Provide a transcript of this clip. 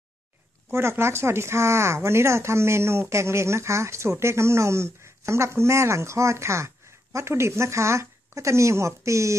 ครัวดอกรักสวัสดีค่ะ วันนี้เราจะทำเมนูแกงเลียงนะคะ สูตรเรียกน้ำนมสำหรับคุณแม่หลังคลอดค่ะ วัตถุดิบนะคะ ก็จะมีหัวปี